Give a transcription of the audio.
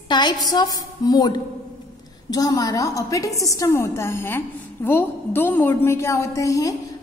Types of mode. जो हमारा operating system होता है वो दो मोड में क्या होते हैं?